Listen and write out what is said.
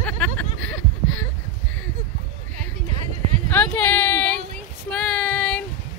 Okay. Smile.